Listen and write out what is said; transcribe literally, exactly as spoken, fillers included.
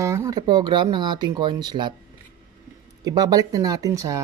Reprogram ng ating coin slot, ibabalik na natin sa